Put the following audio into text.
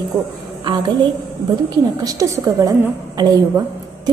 ಆಗಲೇ ಬದುಕಿನ ಕಷ್ಟ ಸುಖಗಳನ್ನು ಅಳೆಯುವ.